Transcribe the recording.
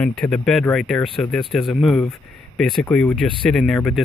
Into the bed right there so this doesn't move. Basically, it would just sit in there, but this